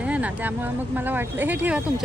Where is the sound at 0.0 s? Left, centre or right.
Centre.